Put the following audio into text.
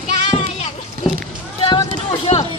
กล้าอยาก Here I want to do here.